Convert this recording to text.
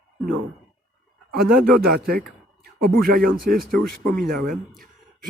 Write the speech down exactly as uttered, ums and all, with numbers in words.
No. A na dodatek oburzające jest, to już wspominałem, że